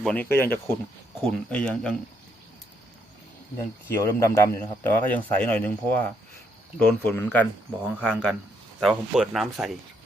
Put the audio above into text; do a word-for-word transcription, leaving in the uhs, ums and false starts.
บ่อนี้ก็ยังจะขุ่นขุ่นเอ้ยยังยัง ยังเขียวดำดำๆอยู่นะครับ แต่ว่าก็ยังใสหน่อยนึงเพราะว่า โดนฝนเหมือนกันบ่อข้างๆกัน แต่ว่าผมเปิดน้ำใส่